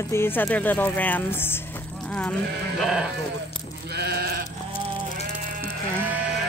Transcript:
These other little rams. Okay.